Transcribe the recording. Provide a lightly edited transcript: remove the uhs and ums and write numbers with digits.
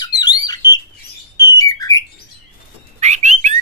(no speech)